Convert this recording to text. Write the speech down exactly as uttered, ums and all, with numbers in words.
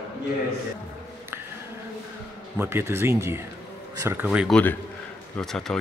Мопед из Индии, сороковые годы двадцатого.